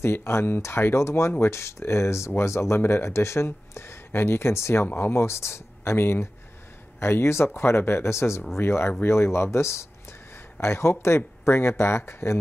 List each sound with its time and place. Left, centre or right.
0.0 s speech: left